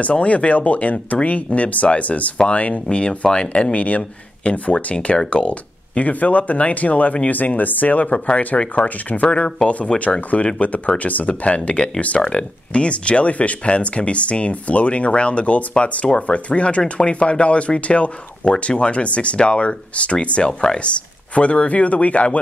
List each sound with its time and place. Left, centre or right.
0.0 s speech: left
9.9 s speech: centre
10.3 s speech: left
21.4 s speech: left